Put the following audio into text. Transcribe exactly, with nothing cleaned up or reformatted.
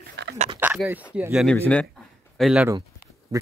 Guys, Giyani bisine ei ladung.